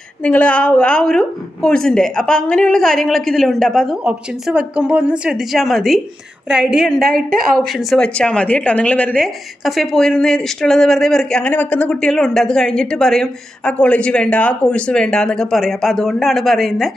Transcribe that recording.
നിങ്ങൾ ആ ഒരു കോഴ്സിന്റെ. അപ്പോൾ അങ്ങനെയുള്ള കാര്യങ്ങളൊക്കെ ഇതിലുണ്ട്. അപ്പോൾ അത് ഓപ്ഷൻസ് വെക്കുമ്പോൾ ഒന്ന് ശ്രദ്ധിച്ചാൽ മതി. ഒരു ഐഡിയ ഉണ്ടായിട്ട് ആ ഓപ്ഷൻസ് വെച്ചാൽ മതി കേട്ടോ. നിങ്ങൾ വെറുതെ കഫേ പോയിരുന്ന് ഇഷ്ടമുള്ളത് വെറുതെ പെറുക്കി അങ്ങനെ വെക്കുന്ന കുട്ടികളുണ്ട്. അത് കഴിഞ്ഞിട്ട് പറയും ആ കോളേജ് വേണ്ട, ആ കോഴ്സ് വേണ്ട എന്നൊക്കെ പറയും. അപ്പോൾ അതുകൊണ്ടാണ് പറയുന്നത്.